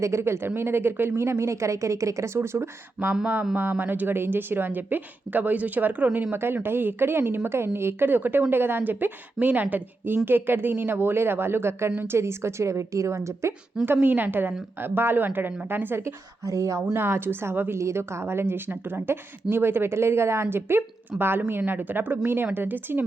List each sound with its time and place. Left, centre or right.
0.0 s a woman's voice: right
13.8 s a woman's voice: right
16.5 s speech: right
16.9 s a woman's voice: right
17.7 s a woman's voice: right